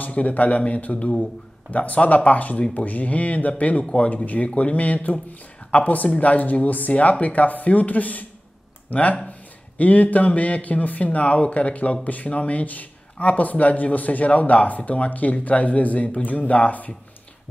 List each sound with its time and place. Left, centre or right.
0.0 s a man's voice: left
4.1 s a man's voice: left